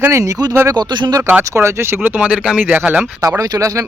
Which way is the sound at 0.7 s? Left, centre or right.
Right.